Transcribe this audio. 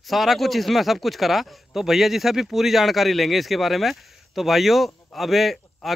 सारा कुछ इसमें सब कुछ करा। तो भैया जी से अभी पूरी जानकारी लेंगे इसके बारे में। तो भाइयों अब।